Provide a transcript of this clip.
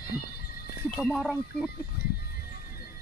Si Pamarang.